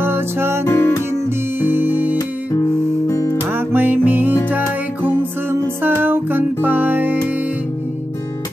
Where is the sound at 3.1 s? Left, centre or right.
Left.